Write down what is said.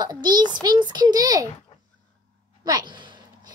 These things can do. Right.